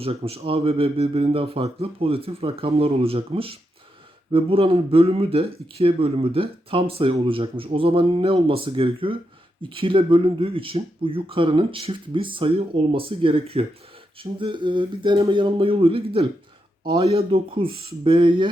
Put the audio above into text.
Olacakmış. A ve B birbirinden farklı pozitif rakamlar olacakmış. Ve buranın bölümü de 2'ye bölümü de tam sayı olacakmış. O zaman ne olması gerekiyor? 2 ile bölündüğü için bu yukarının çift bir sayı olması gerekiyor. Şimdi bir deneme yanılma yoluyla gidelim. A'ya 9, B'ye